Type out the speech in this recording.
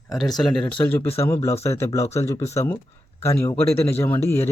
Red soil అంటే red soil చూపిస్తాము, black soil అయితే బ్లాక్ సాయిల్ చూపిస్తాము. కానీ ఒకటైతే నిజమండి, ఏ.